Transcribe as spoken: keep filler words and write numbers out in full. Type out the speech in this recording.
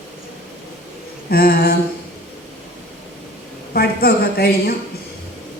ആ, പഠിത്തമൊക്കെ കഴിഞ്ഞു.